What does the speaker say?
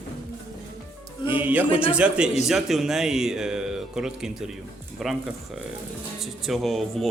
І я хочу взяти у неї коротке інтерв'ю в рамках цього влогу.